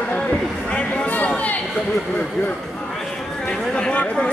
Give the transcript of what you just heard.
Good.